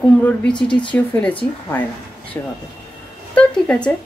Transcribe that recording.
কুমড়োর বিচি টিচিও ফেলেছি, হয় না সেভাবে। তো ঠিক আছে।